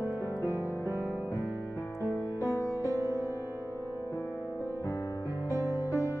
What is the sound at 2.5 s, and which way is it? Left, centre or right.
Music, left.